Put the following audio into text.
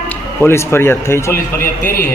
Police ફરિયાદ થઈ છે? પોલીસ ફરિયાદ કરી.